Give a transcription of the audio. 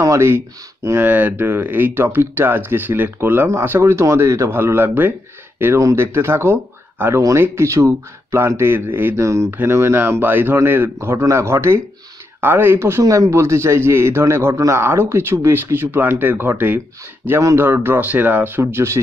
আমার এই টপিকটা আজকে সিলেক্ট করলাম। আশা করি তোমাদের এটা ভালো লাগবে। এরকম দেখতে থাকো, আরও অনেক কিছু প্লান্টের এই ফেনোমেনা বা এই ধরনের ঘটনা ঘটে। আর এই প্রসঙ্গে আমি বলতে চাই যে এই ধরনের ঘটনা আরও কিছু বেশ কিছু প্লান্টের ঘটে, যেমন ধরো ড্রসেরা, সূর্য।